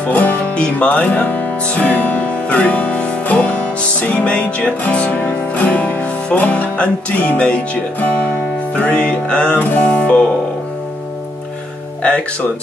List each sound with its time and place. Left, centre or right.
0.0 s music: left
5.1 s music: left
12.0 s speech: centre